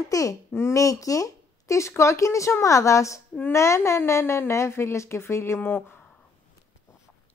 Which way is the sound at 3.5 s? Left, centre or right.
Left.